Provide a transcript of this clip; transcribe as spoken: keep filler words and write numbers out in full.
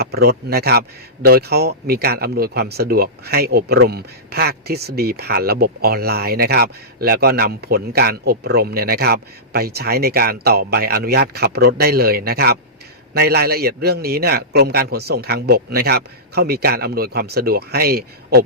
บรถนะครับ โดยเขามีการอำนวยความสะดวกให้อบรมภาคทฤษฎีผ่านระบบออนไลน์นะครับ แล้วก็นำผลการอบรมเนี่ยนะครับ ไปใช้ในการต่อใบอนุญาตขับรถได้เลยนะครับ ในรายละเอียดเรื่องนี้เนี่ยกรมการขนส่งทางบกนะครับเขามีการอำนวยความสะดวกให้อบ